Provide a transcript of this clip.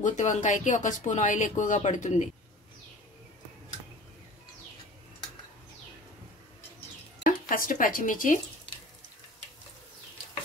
గుత్తి వంకాయకి ఒక spoon oil ఎక్కువగా పడుతుంది. ఫస్ట్ పచ్చిమిర్చి,